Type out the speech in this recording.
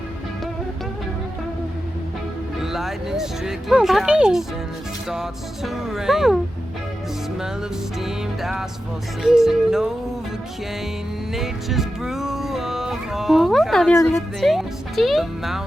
Lightning stricken 응, 나비. Cactus and it starts to rain. The smell of steamed asphalt scented Novocaine. Nature's brew of all kinds 나비 어디 of 갔지? things. The